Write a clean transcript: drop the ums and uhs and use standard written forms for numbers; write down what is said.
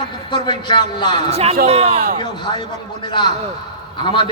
করবো ইনশাআল্লাহ। প্রিয় ভাই এবং বোনেরা, আমাদের।